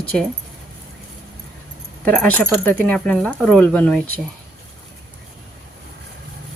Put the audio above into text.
तर अशा पद्धतीने आपल्याला रोल बनवायचे.